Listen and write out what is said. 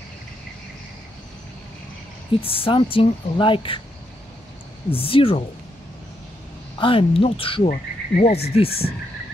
It's something like zero. I'm not sure what's this.